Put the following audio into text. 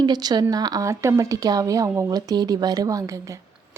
நீங்கள் சொன்னால் ஆட்டோமேட்டிக்காகவே அவங்க உங்களை தேடி வருவாங்கங்க.